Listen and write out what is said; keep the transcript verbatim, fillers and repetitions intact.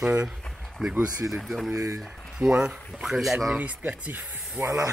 Négocier les derniers points. Presse là. L'administratif. Voilà.